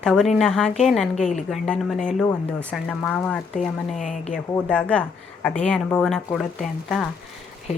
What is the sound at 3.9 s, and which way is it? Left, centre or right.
Speech, left.